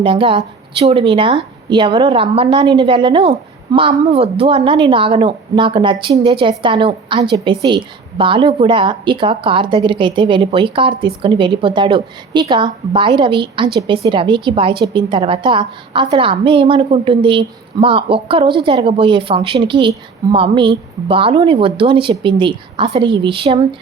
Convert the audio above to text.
ఉండగా, చూడు మీనా, ఎవరో రమ్మన్నా నేను వెళ్ళను, మా అమ్మ వద్దు అన్నా నేను ఆగను, నాకు నచ్చిందే చేస్తాను అని చెప్పేసి బాలు కూడా ఇక కార్ దగ్గరికి అయితే వెళ్ళిపోయి కార్ తీసుకుని వెళ్ళిపోతాడు. ఇక బాయ్ రవి అని చెప్పేసి రవికి బాయ్ చెప్పిన తర్వాత అసలు అమ్మ ఏమనుకుంటుంది, మా ఒక్కరోజు జరగబోయే ఫంక్షన్కి మమ్మీ బాలుని వద్దు అని చెప్పింది. అసలు ఈ విషయం